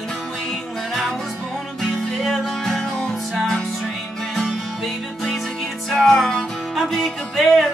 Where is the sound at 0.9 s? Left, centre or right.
Centre.